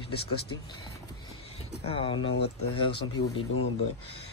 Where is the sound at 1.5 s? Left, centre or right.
Centre.